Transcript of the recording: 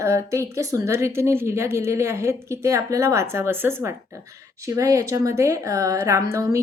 ते इतके सुंदर रीतीने लिहिल्या गेलेले आहेत की ते आपल्याला वाचावंसंच वाटतं. शिवाय याच्यामध्ये रामनवमी.